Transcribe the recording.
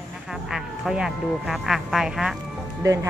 นะครับอ่ะเขาอยากดูครับอ่ะไปฮะเดินทาง